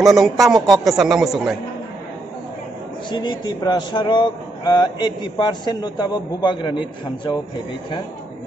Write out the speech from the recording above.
Nwng tamo kok kwcharna muchungnai? Chini Tiprasa rok 80% no tabo Bubagrani thansa o phaibaikha.